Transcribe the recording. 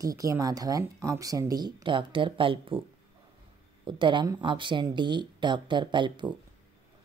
T K Madhavan, option D doctor Palpu. ഉത്തരം option D doctor Palpu.